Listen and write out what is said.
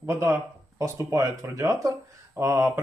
Вода поступает в радиатор.